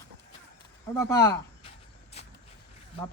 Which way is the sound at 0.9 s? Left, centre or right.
Centre.